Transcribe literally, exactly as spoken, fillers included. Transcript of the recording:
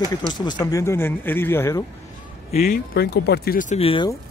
Que todo esto lo están viendo en Eddie Viajero y pueden compartir este video.